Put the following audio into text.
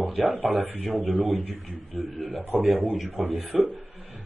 Par la fusion de l'eau et de la première eau et du premier feu.